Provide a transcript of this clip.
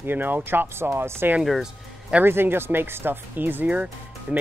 You know, chop saws, sanders, everything just makes stuff easier.